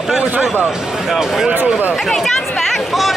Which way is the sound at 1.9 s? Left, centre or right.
Centre.